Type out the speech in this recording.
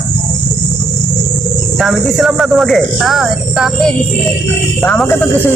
তা আমি দিছিলাম না তোমাকে? হ্যাঁ, তাতে দিছিল। তা আমাকে তো কিছু।